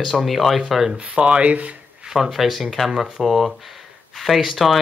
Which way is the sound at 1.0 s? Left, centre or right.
Right.